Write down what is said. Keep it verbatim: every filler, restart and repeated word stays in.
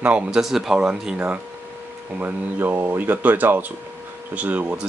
那我们这次跑软体呢，我们有一个对照组，就是我自。